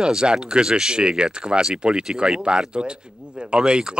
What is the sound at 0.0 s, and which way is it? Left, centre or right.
Speech, right.